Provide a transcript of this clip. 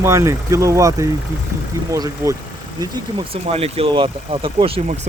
Максимальні кіловати, які можуть бути. Не тільки максимальні кіловати, а також і максимальні.